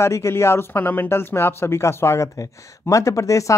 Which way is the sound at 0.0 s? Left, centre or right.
Left.